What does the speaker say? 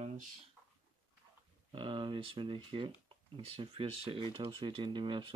इसमें देखिए, इसमें फिर से 8 हाउस 8 में आप।